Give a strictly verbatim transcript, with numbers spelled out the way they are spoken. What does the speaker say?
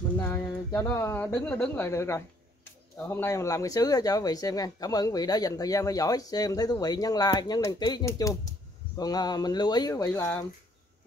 Mình cho nó đứng nó đứng lại được rồi. Rồi hôm nay mình làm cái sứ cho quý vị xem nha. Cảm ơn quý vị đã dành thời gian theo dõi, xem thấy thú vị nhấn like, nhấn đăng ký, nhấn chuông. Còn mình lưu ý quý vị là.